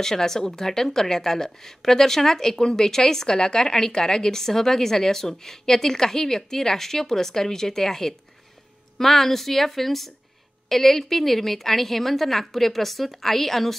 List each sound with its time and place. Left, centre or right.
0.0 s a woman's voice: centre